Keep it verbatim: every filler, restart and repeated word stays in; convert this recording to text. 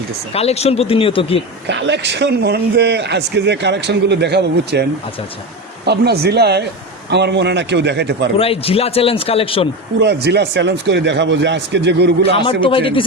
Collection প্রতিনিয়ত কি? Collection মনে যে আজকে যে কালেকশন গুলো দেখাবো বুঝছেন, আচ্ছা আচ্ছা, আপনার জেলায় আমার মনে হয় না কেউ দেখাইতে পারবে। পুরাই জেলা চ্যালেঞ্জ কালেকশন। পুরো জেলা চ্যালেঞ্জ করে দেখাবো যে আজকে যে গরুগুলো আছে আমার তো ভাই বুঝছেন? দেখতেছি।